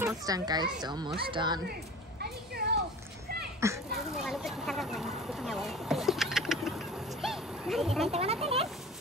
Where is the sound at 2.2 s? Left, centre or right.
Right.